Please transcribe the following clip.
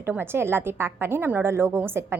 வச்சு எல்லாத்தையும் பேக் பண்ணி நம்மளோட லோகோவும் செட் பண்ணி.